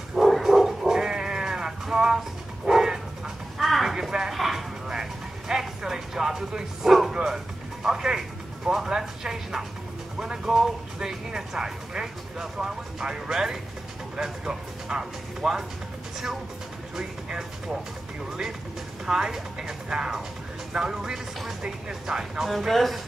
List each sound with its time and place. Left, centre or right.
0.1 s bow-wow: centre
0.8 s cat: centre
3.5 s a sound: centre
5.5 s music: centre
8.6 s bow-wow: centre
10.1 s music: centre
16.9 s vehicle: centre
19.0 s speech: centre
22.7 s speech: centre